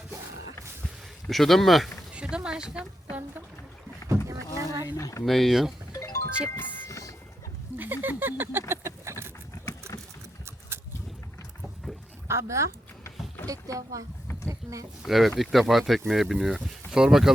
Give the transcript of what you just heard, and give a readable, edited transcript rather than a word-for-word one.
Üşüdün mü? Üşüdüm aşkım. Döndüm. Yemekler var. Ne yiyorsun? Chips. Abla ilk defa tekne. Evet, ilk defa tekneye biniyor. Sor bakalım.